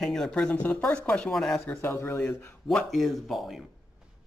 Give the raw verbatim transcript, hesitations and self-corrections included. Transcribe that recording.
Rectangular prism. So the first question we want to ask ourselves really is, what is volume?